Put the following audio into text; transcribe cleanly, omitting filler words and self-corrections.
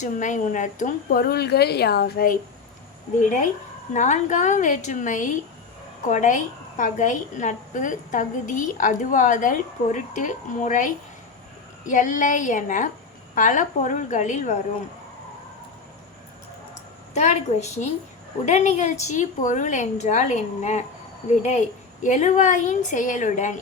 வேற்றுமை உணர்த்தும் பொருள்கள் யாவை? விடை: நான்காம் வேற்றுமை கொடை, பகை, நட்பு, தகுதி, அதுவாதல், பொருட்டு, முறை, எல்லை என பல பொருள்களில் வரும். தேர்ட் கொஷின், உடனிகழ்ச்சி பொருள் என்றால் என்ன? விடை: எழுவாயின் செயலுடன்.